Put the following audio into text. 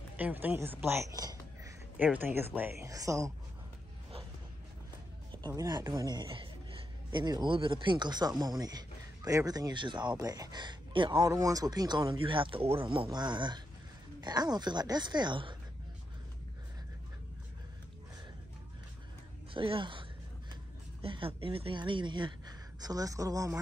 Everything is black. Everything is black. So, and we're not doing that. It needs a little bit of pink or something on it. But everything is just all black. And all the ones with pink on them, you have to order them online. And I don't feel like that's fair. So yeah, they have anything I need in here. So let's go to Walmart.